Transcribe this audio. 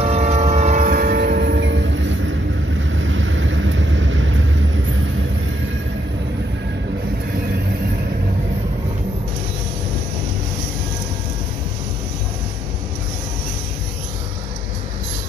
(no speech)